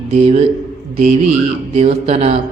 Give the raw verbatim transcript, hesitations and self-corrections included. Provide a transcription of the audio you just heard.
ದೇವ ದೇವಿ ದೇವಸ್ಥಾನ.